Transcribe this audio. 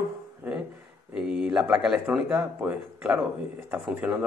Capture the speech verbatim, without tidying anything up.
¿eh? Y la placa electrónica, pues claro, está funcionando.